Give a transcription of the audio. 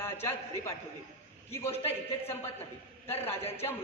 घरी पाठवले. ही गोष्ट इथेच संपत नाही, तर राजांच्या.